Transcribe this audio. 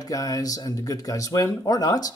guys and the good guys win, or not.